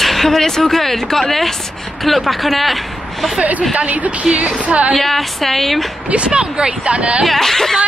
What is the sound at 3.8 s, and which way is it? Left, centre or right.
Speech, right.